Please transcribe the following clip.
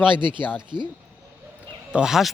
প্রায় দেখি আর কি। তো হাঁস।